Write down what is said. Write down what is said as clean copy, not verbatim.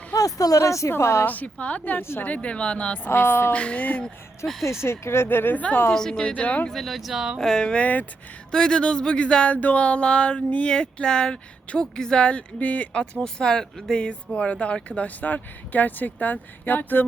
Hastalara şifa. Hastalara şifa, dertlilere deva nasip etsin. Amin. Çok teşekkür ederiz. Sağ olun Ben teşekkür ederim hocam. güzel hocam. Evet. Duydunuz bu güzel dualar, niyetler. Çok güzel bir atmosferdeyiz bu arada arkadaşlar. Gerçekten yaptığım